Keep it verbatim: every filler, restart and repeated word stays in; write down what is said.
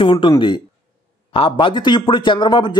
ఉంటుంది. ఆ బాధ్యత ఇప్పుడు చంద్రబాబు.